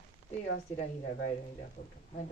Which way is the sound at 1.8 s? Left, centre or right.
Left.